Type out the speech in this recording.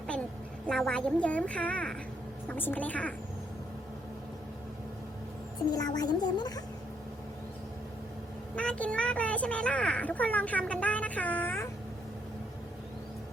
เป็นลาวาเยิ้มๆค่ะ ลองมาชิมกันเลยค่ะ จะมีลาวาเยิ้มๆด้วยนะคะ น่ากินมากเลยใช่ไหมล่ะ ทุกคนลองทำกันได้นะคะ